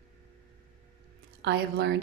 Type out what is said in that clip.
I have learned